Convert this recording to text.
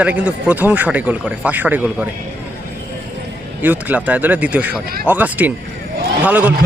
তারা কিন্তু প্রথম শটে গোল করে, ফার্স্ট শটে গোল করে ইউথ ক্লাব। তাদের দলের দ্বিতীয় শট, অগাস্টিন ভালো গোল।